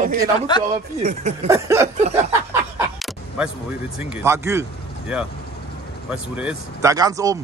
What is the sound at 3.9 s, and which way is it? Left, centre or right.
Speech, centre.